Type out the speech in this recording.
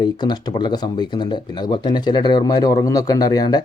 Break നഷ്ടപ്പെടലൊക്കെ സംഭവിക്കുന്നുണ്ട്. പിന്നെ അതുപോലെ തന്നെ ചില ഡ്രൈവർമാർ ഉറങ്ങുന്നൊക്കെ ഉണ്ട് അറിയാണ്ട്.